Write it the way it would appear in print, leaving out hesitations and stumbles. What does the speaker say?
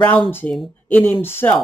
Around him, in himself.